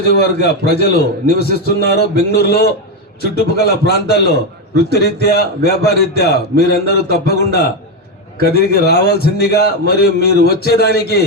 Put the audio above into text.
నియోజకవర్గ ప్రజలు నివసిస్తున్నారో బెంగళూరులో చుట్టుపక్కల ప్రాంతాల్లో వృత్తిరీత్యా వ్యాపారరీత్యా మీరందరూ తప్పకుండా కదిరికి రావాల్సిందిగా మరియు మీరు వచ్చేదానికి.